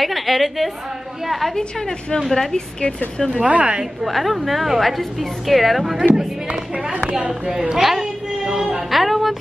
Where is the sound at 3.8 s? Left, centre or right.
Centre.